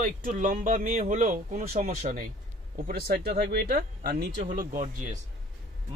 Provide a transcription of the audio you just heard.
একটু লম্বা মেয়ে হলেও কোনো সমস্যা নেই। উপরের সাইডটা থাকবে এটা, আর নিচে হলো গর্জিয়াস।